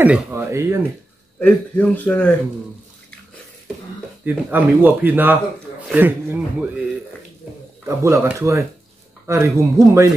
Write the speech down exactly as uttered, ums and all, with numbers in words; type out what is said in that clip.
Ni. A ei ani. Ei phiang se ne. Tin ami uap hi na tin in a bula ka thuai a ri hum hum mai.